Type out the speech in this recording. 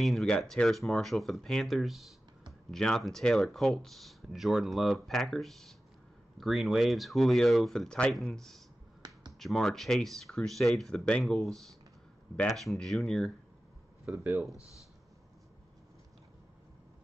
We got Terrace Marshall for the Panthers, Jonathan Taylor, Colts, Jordan Love, Packers. Green Waves, Julio for the Titans, Ja'Marr Chase, Crusade for the Bengals, Basham Jr. for the Bills.